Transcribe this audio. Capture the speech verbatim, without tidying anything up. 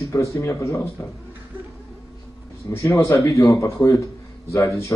Прости меня, пожалуйста. Мужчина вас обидел, он подходит сзади.